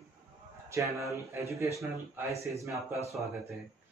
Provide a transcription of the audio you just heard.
Channel educational ICS में आपका स्वागत है।